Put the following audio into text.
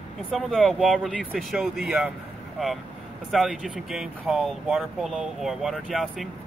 In some of the wall reliefs, they show the style of Egyptian game called water polo or water jousting.